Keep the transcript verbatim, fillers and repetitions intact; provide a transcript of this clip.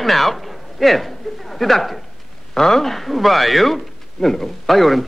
Out? Yes, deducted. Oh? By you? No, no, by your